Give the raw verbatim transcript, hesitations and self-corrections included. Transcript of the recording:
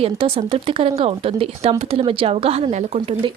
ఎంతో సంతృప్తికరంగా ఉంటుంది. దంపతుల మధ్య అవగాహన నెలకొంటుంది.